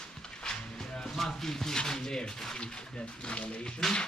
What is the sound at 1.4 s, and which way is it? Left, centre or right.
Speech, centre.